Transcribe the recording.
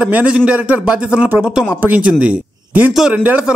Managing director బాధ్యతలను ప్రభుత్వం అప్పగించింది. దీంతో 2 ఏళ్ల.